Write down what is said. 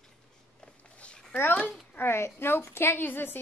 Really? Alright, nope, can't use this.